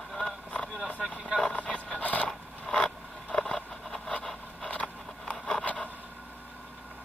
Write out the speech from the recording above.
Да спира всеки както си иска.